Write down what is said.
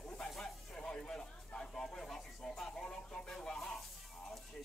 500块，最后一位了，来大尾黄500块拢总买有啊哈，好，谢。